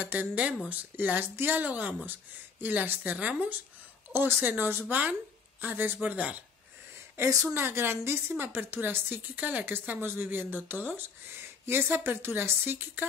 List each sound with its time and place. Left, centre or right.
0.0 s a woman's voice: right
7.2 s speech: right
7.5 s a woman's voice: right